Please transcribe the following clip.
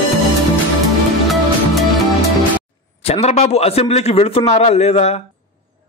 చంద్రబాబు అసెంబ్లీకి వెళుతున్నారా లేదా?